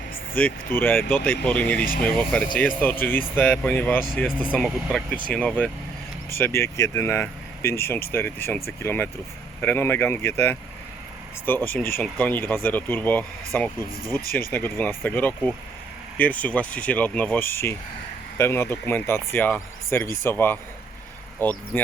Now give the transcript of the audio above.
Z tych, które do tej pory mieliśmy w ofercie. Jest to oczywiste, ponieważ jest to samochód praktycznie nowy, przebieg jedyne 54 tysiące kilometrów. Renault Megane GT 180 koni, 2.0 turbo, samochód z 2012 roku, pierwszy właściciel od nowości, pełna dokumentacja serwisowa od dnia.